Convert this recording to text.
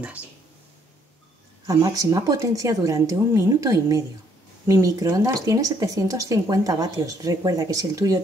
A máxima potencia durante 1 minuto y medio. Mi microondas tiene 750 vatios. Recuerda que si el tuyo